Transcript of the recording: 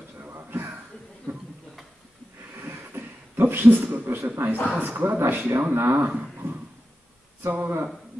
Zaczęła. To wszystko, proszę Państwa, składa się na co.